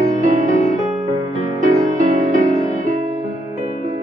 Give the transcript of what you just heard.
(no speech)